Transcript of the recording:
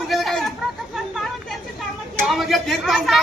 Protocol पाळून त्यांची कामं केली. कामं घेत.